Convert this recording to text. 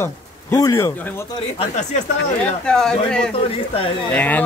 Julio. Yo soy motorista. Hasta así estaba, mira. Yo soy motorista.